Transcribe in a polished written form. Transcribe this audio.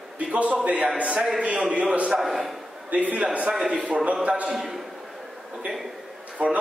Because of the anxiety on the other side. They feel anxiety for not touching you. Okay? For not